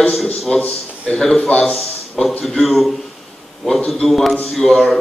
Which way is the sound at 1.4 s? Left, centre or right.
Left.